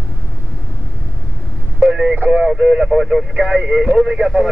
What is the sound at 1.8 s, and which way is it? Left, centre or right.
Radio, centre.